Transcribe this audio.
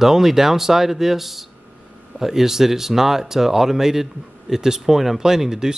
The only downside of this is that it's not automated at this point. I'm planning to do